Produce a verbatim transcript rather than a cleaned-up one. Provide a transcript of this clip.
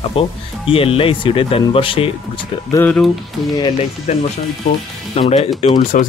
അപ്പോൾ ഈ L I സിയുടെ ധൻവർഷയെ കുറിച്ചിട്ട്, ഇതൊരു L I C ധൻവർഷം ഇപ്പോൾ നമ്മുടെ ഉത്സവ.